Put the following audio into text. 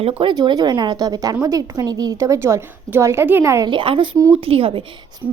ভালো করে জোরে জোরে নাড়াতে হবে। তার মধ্যে একটুখানি দিয়ে দিতে হবে জল। জলটা দিয়ে নাড়ালে আরও স্মুথলি হবে।